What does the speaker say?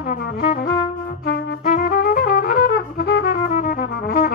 (no speech)